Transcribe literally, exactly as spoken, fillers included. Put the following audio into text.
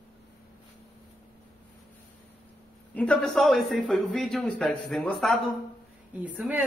Então, pessoal, esse aí foi o vídeo. Espero que vocês tenham gostado. Isso mesmo.